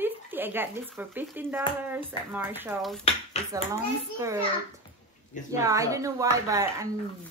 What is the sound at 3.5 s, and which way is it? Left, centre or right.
Speech, centre.